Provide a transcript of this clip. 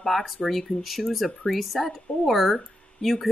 Box where you can choose a preset, or you